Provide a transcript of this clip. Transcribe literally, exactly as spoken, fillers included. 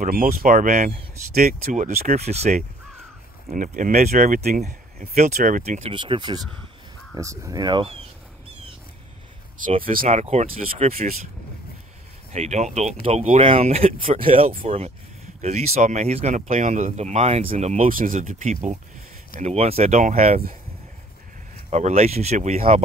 For the most part, man, stick to what the scriptures say and, and measure everything and filter everything through the scriptures. It's, you know, so if it's not according to the scriptures, hey, don't don't don't go down for help for him, because Esau, man, he's gonna play on the, the minds and the emotions of the people, and the ones that don't have a relationship with Yahweh.